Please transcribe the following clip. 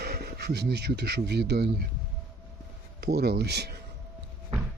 Щось не чути, щоб в їдальні порались.